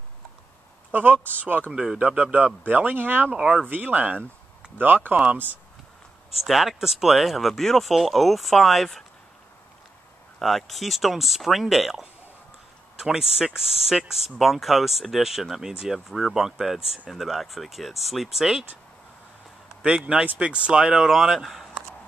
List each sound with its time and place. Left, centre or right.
0.9 s speech: right
1.7 s speech: centre
2.0 s speech: right
3.3 s speech: centre
3.6 s speech: right
6.3 s speech: centre
10.4 s speech: centre
20.3 s speech: right
21.1 s speech: centre